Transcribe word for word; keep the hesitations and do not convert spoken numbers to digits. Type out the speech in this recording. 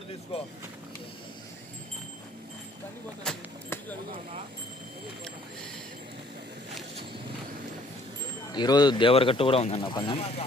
ఈరోజు దేవరగట్టు కూడా ఉందన్న పందెం.